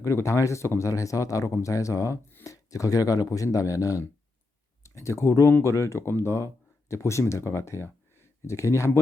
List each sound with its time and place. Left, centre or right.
0.0 s speech: left